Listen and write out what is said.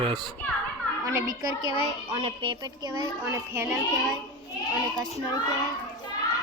અને બીકર કહેવાય, અને પેપેટ કહેવાય, અને ફેનલ કહેવાય, અને કસનળી કહેવાય.